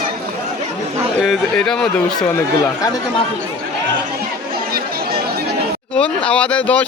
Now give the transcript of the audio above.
এটার মধ্যে উঠছে অনেকগুলা। দেখুন আমাদের 10।